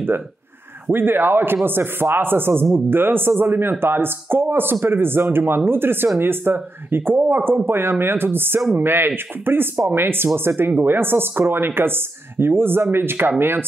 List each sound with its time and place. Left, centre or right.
0.9 s speech: right